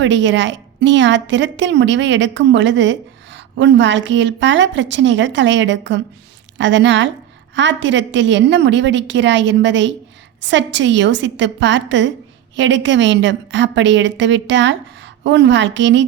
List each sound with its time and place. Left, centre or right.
0.0 s a woman's voice: right